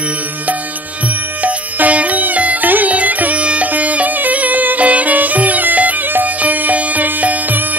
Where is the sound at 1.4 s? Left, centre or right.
Right.